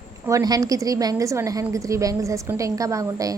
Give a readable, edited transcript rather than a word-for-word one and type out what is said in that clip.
One హ్యాండ్కి 3 bangles, one హ్యాండ్కి 3 bangles వేసుకుంటే ఇంకా బాగుంటాయి.